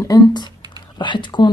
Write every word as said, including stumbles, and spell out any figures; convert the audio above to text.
أنت راح تكون.